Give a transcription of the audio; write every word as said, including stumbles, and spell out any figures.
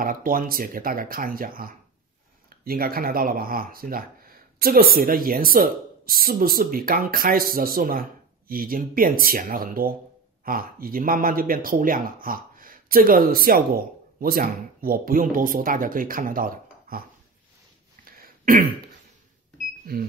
把它端起来给大家看一下啊，应该看得到了吧哈？现在这个水的颜色是不是比刚开始的时候呢，已经变浅了很多啊？已经慢慢就变透亮了啊！这个效果，我想我不用多说，大家可以看得到的啊。嗯。